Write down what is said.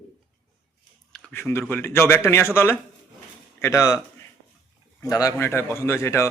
খুব সুন্দর কোয়ালিটি। যাও ব্যাগটা নিয়ে আসো তাহলে। এটা দাদা এখন এটা পছন্দ হয়েছে, এটা।